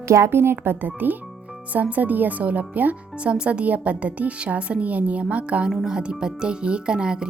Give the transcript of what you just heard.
Cabinet ಪದ್ಧತಿ, ಸಂಸದೀಯ ಸೌಲಭ್ಯ, ಸಂಸದೀಯ ಪದ್ಧತಿ, ಶಾಸನೀಯ ನಿಯಮ, ಕಾನೂನು ಆಧಿಪತ್ಯ, ಏಕನಾಗರಿಕ.